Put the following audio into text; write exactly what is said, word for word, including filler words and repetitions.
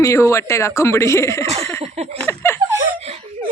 ನೀವು ಹೊಟ್ಟೆಗೆ ಹಾಕೊಂಬಿಡಿ.